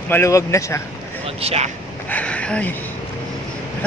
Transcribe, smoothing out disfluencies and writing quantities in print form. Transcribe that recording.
Maluwag na siya. Huwag siya. Ay.